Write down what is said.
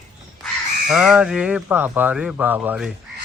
আরে বাবা রে বাবা রে।